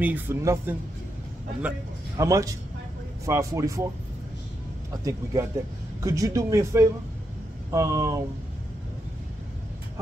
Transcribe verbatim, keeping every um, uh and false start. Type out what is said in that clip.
Me for nothing. I'm not. How much? five forty-four. I think we got that. Could you do me a favor? Um.